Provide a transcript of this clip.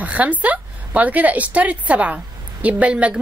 5، بعد كده اشترت 7، يبقى المجموع.